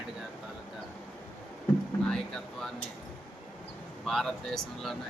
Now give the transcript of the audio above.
గారి తాలూకా నాయకత్వాన్ని భారతదేశంలోనే.